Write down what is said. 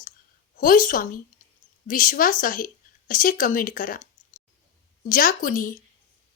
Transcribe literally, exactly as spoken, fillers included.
होय स्वामी, विश्वास आहे असे कमेंट करा. ज्या कोणी.